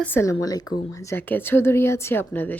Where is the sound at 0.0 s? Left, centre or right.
Centre.